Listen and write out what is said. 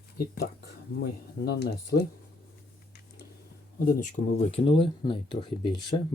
І так, ми нанесли. Одиничку ми викинули, навіть трохи більше.